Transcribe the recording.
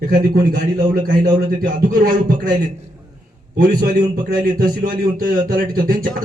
एखादी कोणी गाडी लावलं, काही लावलं, तर ते अगोदर वाळू पकडायलेत, पोलीसवाले येऊन पकडायले, तहसीलवाले येऊन तलाठी, त्यांच्यावर.